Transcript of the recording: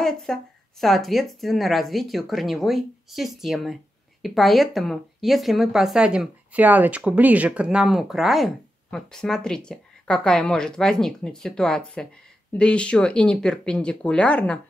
Соответственно развитию корневой системы. И поэтому, если мы посадим фиалочку ближе к одному краю, вот посмотрите, какая может возникнуть ситуация, да еще и не перпендикулярно,